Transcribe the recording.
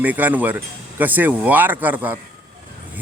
एकमेकांवर कसे वार करतात.